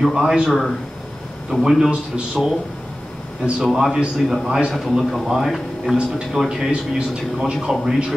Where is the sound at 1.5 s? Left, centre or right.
Left.